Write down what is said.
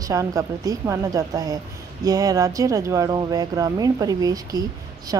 शान का प्रतीक माना जाता है। यह राज्य रजवाड़ों व ग्रामीण परिवेश की।